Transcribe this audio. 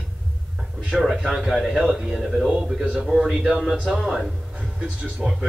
I'm sure I can't go to hell at the end of it all because I've already done my time. It's just like